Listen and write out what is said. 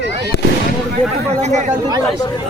দেখতে পেলাম না।